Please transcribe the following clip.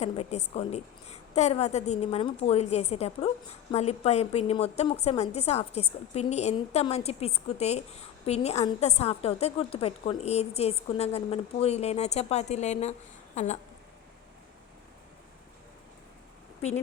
పెట్టేసుకోండి. తర్వాత దీన్ని మనము పూరీలు చేసేటప్పుడు మళ్ళీ పిండి మొత్తం ఒకసారి మంచి సాఫ్ట్ చేసుకోండి. పిండి ఎంత మంచి పిసుకుతే పిండి అంత సాఫ్ట్ అవుతే గుర్తుపెట్టుకోండి. ఏది చేసుకున్నా కానీ మనం పూరీలైనా చపాతీలైనా అలా పిండి.